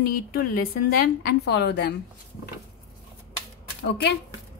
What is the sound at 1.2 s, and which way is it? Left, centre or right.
Speech, left.